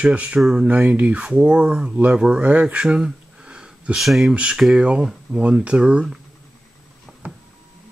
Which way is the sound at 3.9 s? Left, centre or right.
Centre.